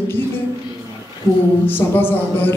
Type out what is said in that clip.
Wengine kusambaza habari.